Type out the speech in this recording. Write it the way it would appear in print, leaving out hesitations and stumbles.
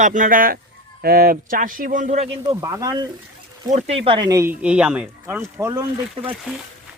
আপনারা চাষি বন্ধুরা কিন্তু বাগান করতেই পারেন এই আমের, কারণ ফলন দেখতে পাচ্ছি।